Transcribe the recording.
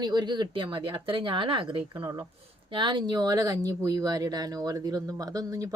അവർക്ക് കിട്ടിയാൽ മതി, അത്രേ ഞാൻ ആഗ്രഹിക്കണുള്ളൂ. ഞാൻ ഇനി ഓല കഞ്ഞി പോയി വാരിടാനോ ഓലതിലൊന്നും അതൊന്നും ഇനി.